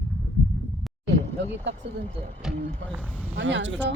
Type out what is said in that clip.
여기 딱 쓰든지. 아니, 안 써.